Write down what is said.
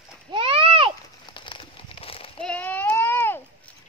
Hey! Hey!